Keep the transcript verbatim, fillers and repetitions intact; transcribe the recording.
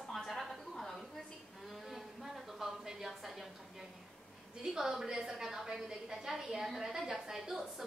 Pengacara, tapi gue nggak tahu juga sih. Hmm. Ya, gimana tuh kalau misalnya jaksa jam kerjanya? Jadi kalau berdasarkan apa yang udah kita cari ya, Hmm. ternyata jaksa itu.